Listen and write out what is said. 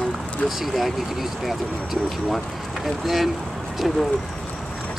You'll see that, and you can use the bathroom there too if you want. And then to the